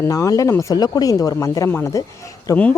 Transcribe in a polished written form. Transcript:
நாளில் நம்ம சொல்லக்கூடிய இந்த ஒரு மந்திரமானது ரொம்ப